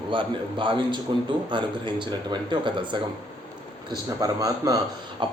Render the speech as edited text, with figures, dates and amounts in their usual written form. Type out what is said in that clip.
భావించుకుంటూ అనుగ్రహించినటువంటి ఒక దశకం. కృష్ణ పరమాత్మ.